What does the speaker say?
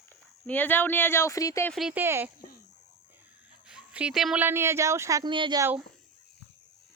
নিয়ে যাও, নিয়ে যাও, ফ্রিতে ফ্রিতে ফ্রিতে মূলা নিয়ে যাও, শাক নিয়ে যাও।